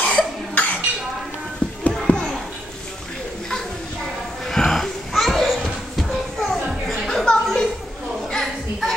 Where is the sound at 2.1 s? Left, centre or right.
Left.